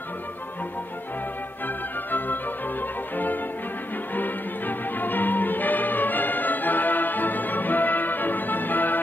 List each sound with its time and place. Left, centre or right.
2.0 s music: left